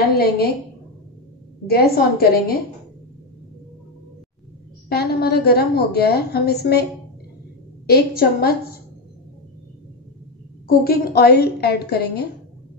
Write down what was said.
Pan लेंगे, gas on करेंगे। Pan हमारा गर्म हो गया है। हम इसमें 1 चम्मच cooking oil add करेंगे।